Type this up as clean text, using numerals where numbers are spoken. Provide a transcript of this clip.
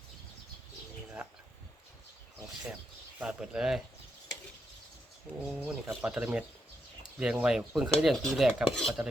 นี่ละ ของแซ่บราดเปิดเลย โอ้นี่ครับปลาจาระเม็ด เลี้ยงไว้เพิ่งเคยเลี้ยงปีแรกครับปลาจาระ